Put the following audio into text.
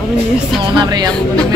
Non avrei avuto nemmeno.